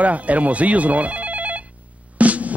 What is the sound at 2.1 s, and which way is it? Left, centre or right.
Music, right.